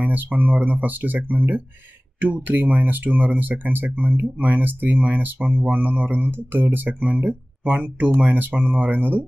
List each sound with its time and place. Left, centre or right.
0.0 s speech: right